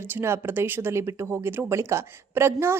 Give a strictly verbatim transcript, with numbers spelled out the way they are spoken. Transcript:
ನಿರ್ಜನ ಪ್ರದೇಶದಲ್ಲಿ ಬಿಟ್ಟು ಹೋಗಿದ್ರು. ಬಳಿಕ ಪ್ರಜ್ಞಾ.